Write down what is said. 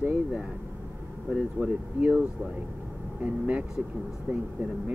Say that, but it's what it feels like. And Mexicans think that America.